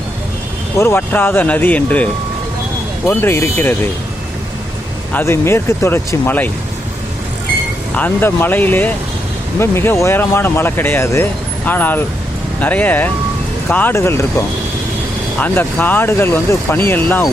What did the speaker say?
ஒரு வற்றாத நதி என்று ஒன்று இருக்கிறது. அது மேற்கு தொடர்ச்சி மலை. அந்த மலையிலே மிக உயரமான மலை கிடையாது, ஆனால் நிறைய காடுகள் இருக்கும். அந்த காடுகள் பனியெல்லாம்.